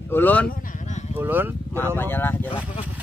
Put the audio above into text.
Ulun, ulun. Maaf aja lah, aja lah.